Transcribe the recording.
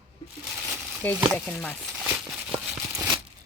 এই যে দেখেন মাছ।